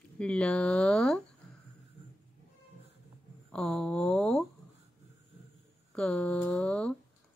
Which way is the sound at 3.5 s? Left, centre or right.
Centre.